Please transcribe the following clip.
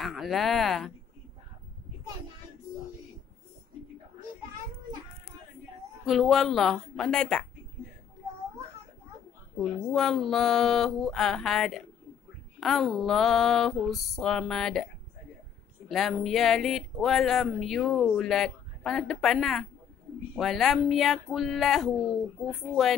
A'la. Kul huwallah. Pandai tak? Kul huwallahu ahad. Allahus samad. Lam yalid wa lam yulad. Pandai depan lah. Wa lam yakul lahu kufuwan.